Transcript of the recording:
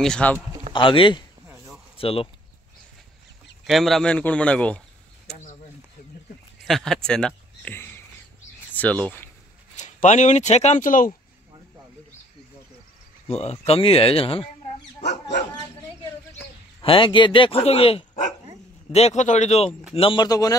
साहब आ गए। चलो कैमरामैन कौन बनेगो? अच्छा ना, चलो पानी वानी छे काम चलाओ, कमी है ना। है ये देखो तो, ये देखो थोड़ी तो नंबर तो कोने।